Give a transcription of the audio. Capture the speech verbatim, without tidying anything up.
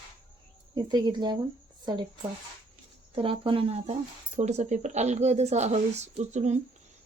इथे घेतले आपण साडेपाच. तर आपण ना आता थोडंसं पेपर अलगद असं हळूच उचलून.